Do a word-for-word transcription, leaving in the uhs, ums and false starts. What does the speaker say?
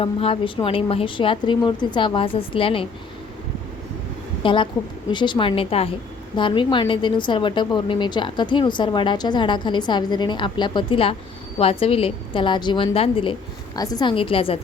ब्रह्मा, विष्णू आणि महेश या त्रिमूर्तीचा वास असल्याने याला खूप विशेष मान्यता आहे. धार्मिक मान्यतेनुसार वटपौर्णिमेच्या कथेनुसार वडाच्या झाडाखाली सावित्रीने आपल्या पतीला वाचविले, त्याला जीवनदान दिले असं सांगितल्या जाते.